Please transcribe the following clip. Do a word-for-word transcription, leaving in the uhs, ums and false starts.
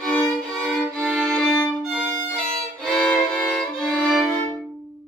(no speech)